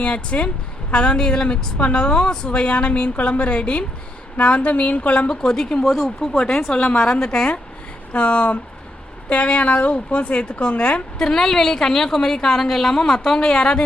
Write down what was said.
பண்ணியாச்சு. அதை வந்து இதில் மிக்ஸ் பண்ணதும் சுவையான மீன் குழம்பு ரெடி. நான் வந்து மீன் குழம்பு கொதிக்கும் போது உப்பு போட்டேன்னு சொல்ல மறந்துட்டேன். தேவையான அளவு உப்பும் சேர்த்துக்கோங்க. திருநெல்வேலி கன்னியாகுமரிக்காரங்க இல்லாமல் மற்றவங்க யாராவது.